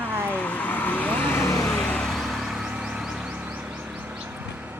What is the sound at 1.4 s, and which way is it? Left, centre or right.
Vehicle, left.